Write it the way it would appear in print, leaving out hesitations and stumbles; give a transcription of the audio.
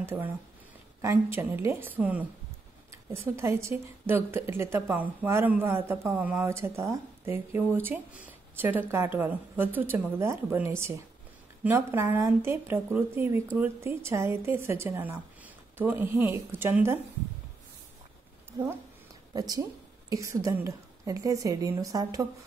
વર્ણ. કાંચન એટલે સોનું. શું થાય છે? દગ્ધ એટલે તપાવું. વારંવાર તપાવવામાં આવે છતાં તે કેવો છે? ચળકાટવાળું, વધુ ચમકદાર બને છે. ન પ્રાણાંતે પ્રકૃતિ વિકૃતિ જાયતે સજ્જનાના. તો અહીં એક ચંદન, બરાબર? પછી એક સુદંડ એટલે શેરડીનો સાઠો.